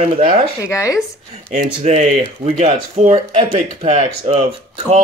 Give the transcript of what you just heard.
I'm with Ash. Hey guys. And today we got 4 epic packs of Call.